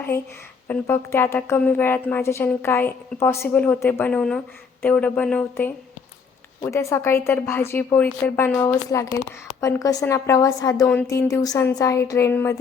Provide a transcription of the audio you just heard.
आहे, पण बघते आता कमी वेळात माझ्याच्याने काय पॉसिबल होते बनवणं तेवढं बनवते. उद्या सकाळी तर भाजी पोळी तर बनवावंच लागेल, पण कसं ना प्रवास हा 2-3 दिवसांचा आहे ट्रेनमध्ये.